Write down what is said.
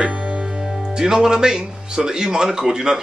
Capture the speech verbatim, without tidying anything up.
Do you know what I mean? So the E minor chord, you don't